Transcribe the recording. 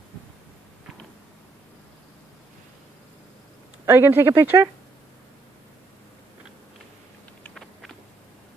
Are you going to take a picture?